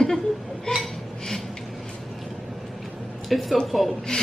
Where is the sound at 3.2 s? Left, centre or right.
Centre.